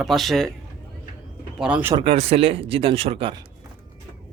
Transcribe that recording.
পাশে পরাণ সরকারের ছেলে জিদান সরকার।